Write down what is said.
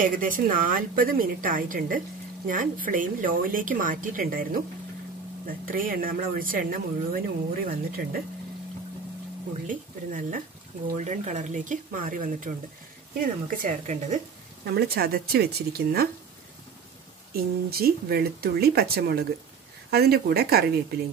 ഏകദേശം 40 മിനിറ്റ് ആയിട്ടുണ്ട്. ഞാൻ ഫ്ലെയിം ലോയിലേക്ക് മാറ്റിയിട്ടുണ്ടായിരുന്നു. അത്രയും എണ്ണ, നമ്മൾ ഒഴിച്ച എണ്ണ മുഴുവനും ഊറി വന്നിട്ടുണ്ട്. ഉള്ളി ഒരു നല്ല ഗോൾഡൻ കളറിലേക്ക് മാറി വന്നിട്ടുണ്ട്. ഇനി നമുക്ക് ചേർക്കേണ്ടത് നമ്മൾ ചതച്ച് വെച്ചിരിക്കുന്ന ഇഞ്ചി, വെളുത്തുള്ളി, പച്ചമുളക്, അതിന്റെ കൂടെ കറിവേപ്പിലയും.